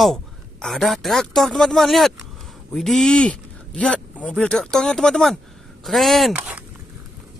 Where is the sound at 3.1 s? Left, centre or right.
Centre.